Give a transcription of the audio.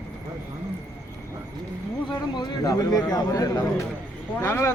ഞങ്ങൾ.